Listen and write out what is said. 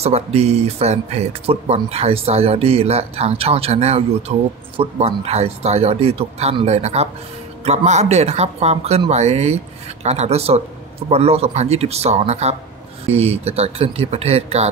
สวัสดีแฟนเพจฟุตบอลไทยสไตล์ยอดี้และทางช่อง Channel YouTube ฟุตบอลไทยสไตล์ยอดี้ทุกท่านเลยนะครับ กลับมาอัปเดตนะครับความเคลื่อนไหว การถ่ายทอดสดฟุตบอลโลก 2022 นะครับ ที่จะจัดขึ้นที่ประเทศกา